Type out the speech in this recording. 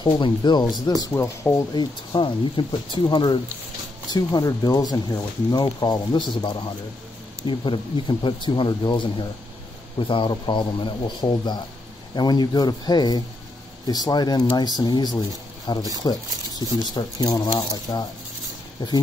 Holding bills, this will hold a ton. You can put 200 bills in here with no problem. This is about 100. You can put 200 bills in here without a problem, and it will hold that. And when you go to pay, they slide in nice and easily out of the clip, so you can just start peeling them out like that. If you